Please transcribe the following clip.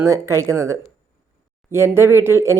കഴിക്കുന്നത്. എന്റെ വീട്ടിൽ.